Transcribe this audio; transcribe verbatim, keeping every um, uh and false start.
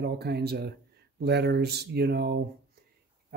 All kinds of letters, you know.